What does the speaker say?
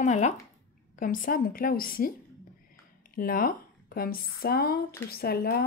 On a là, comme ça, donc là aussi. Là, comme ça, tout ça là.